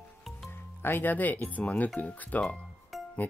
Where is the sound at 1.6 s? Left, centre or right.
Left.